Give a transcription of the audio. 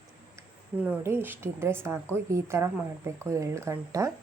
ನೋಡಿ, ಇಷ್ಟಿದ್ರೆ ಸಾಕು. ಈ ಥರ ಮಾಡಬೇಕು ಎಳ್ಗಂಟ.